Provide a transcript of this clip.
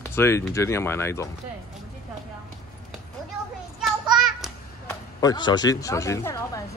所以你决定要买哪一种？对，我们去挑挑。我就可以浇花。喂，小心小心！老板说。